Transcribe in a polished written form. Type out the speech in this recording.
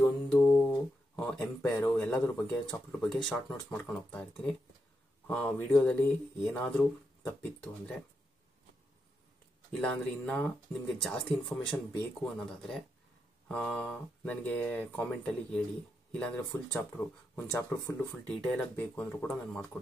ಒಂದು ಎಂಪೈರು ಎಲ್ಲದರ ಬಗ್ಗೆ, ಚಾಪ್ಟರ್ ಬಗ್ಗೆ ಶಾರ್ಟ್ ನೋಟ್ಸ್ ಮಾಡ್ಕೊಂಡು ಹೋಗ್ತಾ ಇರ್ತೀನಿ. ವಿಡಿಯೋದಲ್ಲಿ ಏನಾದರೂ ತಪ್ಪಿತ್ತು ಅಂದರೆ, ಇಲ್ಲಾಂದರೆ ಇನ್ನೂ ನಿಮಗೆ ಜಾಸ್ತಿ ಇನ್ಫಾರ್ಮೇಷನ್ ಬೇಕು ಅನ್ನೋದಾದರೆ ನನಗೆ ಕಾಮೆಂಟಲ್ಲಿ ಹೇಳಿ. ಇಲ್ಲಾಂದರೆ ಫುಲ್ ಚಾಪ್ಟ್ರು, ಒಂದು ಚಾಪ್ಟ್ರ್ ಫುಲ್ ಡೀಟೇಲಾಗಿ ಬೇಕು ಅಂದರೂ ಕೂಡ ನಾನು ಮಾಡ್ಕೊಡ್ತೀನಿ.